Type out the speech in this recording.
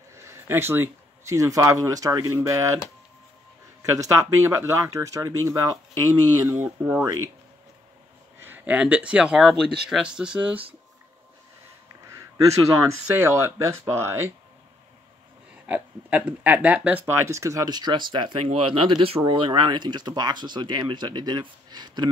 Actually, season 5 was when it started getting bad. Because it stopped being about the Doctor, it started being about Amy and Rory. And see how horribly distressed this is? This was on sale at Best Buy. At that Best Buy, just because how distressed that thing was. None of the discs were rolling around or anything, just the box was so damaged that they didn't... The